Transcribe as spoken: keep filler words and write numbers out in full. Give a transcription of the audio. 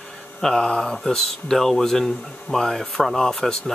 Uh, this Dell was in my front office.